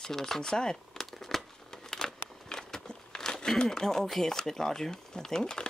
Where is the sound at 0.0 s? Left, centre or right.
Centre.